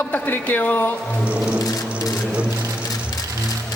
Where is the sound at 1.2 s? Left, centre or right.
Right.